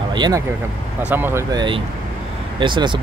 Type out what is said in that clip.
Ballena que pasamos ahorita de ahí. Esa es la